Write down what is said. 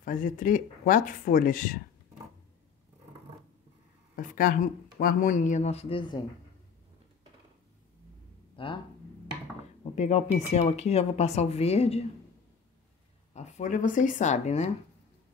Fazer 3, 4 folhas. Pra ficar com harmonia nosso desenho. Tá? Vou pegar o pincel aqui, já vou passar o verde. A folha vocês sabem, né?